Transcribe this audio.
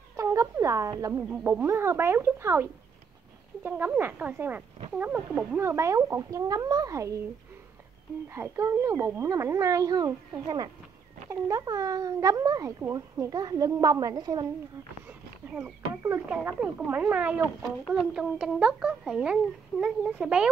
Trăn gấm là bụng nó hơi béo chút thôi. Trăn gấm nè các bạn xem nè, trăn gấm là cái bụng nó hơi béo, còn trăn gấm á thì cái nó bụng nó mảnh mai hơn. Các bạn xem nè, trăn đất gấm á thì những cái lưng bông này nó sẽ cái lưng trăn gấm thì cũng mảnh mai luôn, còn cái lưng trăn đất á thì nó sẽ béo.